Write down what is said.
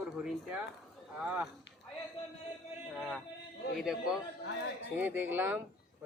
হরিণটা। আহ আহ, এই দেখো, ছুঁয়ে দেখলাম।